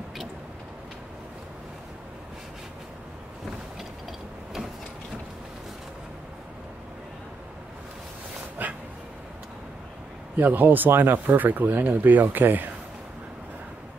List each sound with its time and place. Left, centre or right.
8.6 s dog: right
10.3 s speech: right